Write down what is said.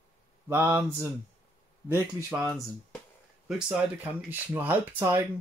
Wahnsinn. Wirklich Wahnsinn. Rückseite kann ich nur halb zeigen.